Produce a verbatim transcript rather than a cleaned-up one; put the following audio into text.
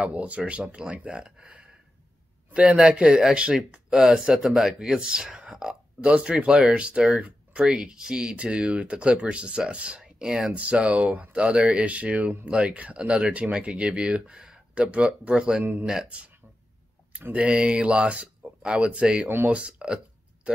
Travels or something like that. Then that could actually uh, set them back because those three players, they're pretty key to the Clippers' success. And so the other issue, like another team I could give you, the Bro- Brooklyn Nets. They lost, I would say, almost a